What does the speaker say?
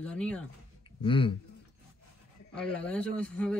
नहीं। और लगा।